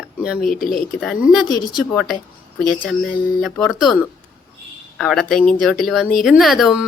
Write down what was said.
ഞാൻ വീട്ടിലേക്ക് തന്നെ തിരിച്ചു പോട്ടെ. പുലിയച്ചൻ മെല്ലെ പുറത്തു വന്നു. അവിടെ തെങ്ങിൻ ചോട്ടിൽ വന്നിരുന്നതും.